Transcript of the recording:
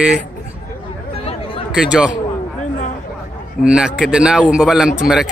Kɩjɔ na kɩdɩnáa wenbá balam tɩmɛ́rɛ.